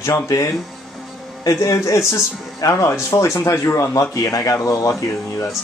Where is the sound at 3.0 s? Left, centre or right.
Left.